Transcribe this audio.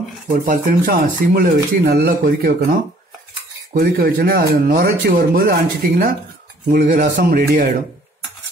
ஒரு 10 நிமிஷம் சிம்மில் வச்சு நல்லா கொதிக்க வைக்கணும். கொதிக்க வச்சோன்னே அது நுரைச்சி வரும்போது அணைச்சிட்டிங்கன்னா உங்களுக்கு ரசம் ரெடி ஆகிடும்.